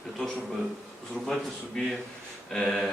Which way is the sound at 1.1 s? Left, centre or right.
Centre.